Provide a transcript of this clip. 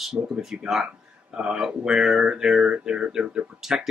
Smoke them if you got them, where they're protecting.